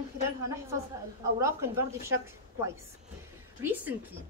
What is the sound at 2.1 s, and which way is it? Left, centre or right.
Speech, right.